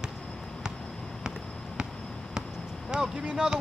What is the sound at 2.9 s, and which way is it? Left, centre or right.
Speech, centre.